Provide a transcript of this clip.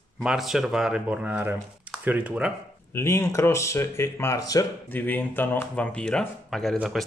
Marcher va a rebornare Fioritura. Lincros e Marcher diventano Vampira, magari da questa.